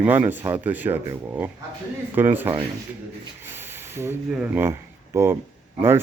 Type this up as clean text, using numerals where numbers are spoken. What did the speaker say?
2만 원 사 드셔야 되고 그런 상황입니다. 뭐 또 날.